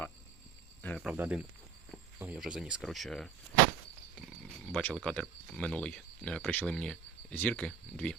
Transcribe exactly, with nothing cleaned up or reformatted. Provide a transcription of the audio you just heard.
Е, Правда, один. Ой, я вже заніс. Коротше, бачили кадр минулий. Е, Прийшли мені зірки дві.